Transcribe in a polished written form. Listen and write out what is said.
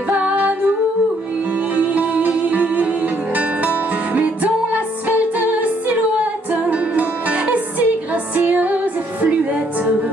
Évanouie, mais dont la svelte silhouette est si gracieuse et fluette.